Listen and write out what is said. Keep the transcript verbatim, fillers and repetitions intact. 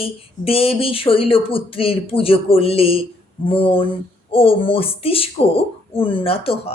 দেবী শৈলপুত্রীর পুজো করলে মন ও মস্তিষ্ক উন্নত হয়।